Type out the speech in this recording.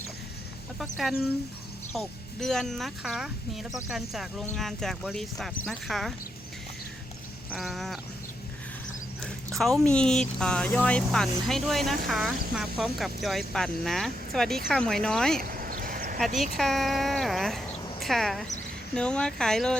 รับประกัน 6 เดือนนะคะ มีรับประกันจากโรงงานจากบริษัทนะคะ เขามียอยปั่นให้ด้วยนะคะ มาพร้อมกับยอยปั่นนะ สวัสดีค่ะหมวยน้อย สวัสดีค่ะ ค่ะ หนูมาขายโร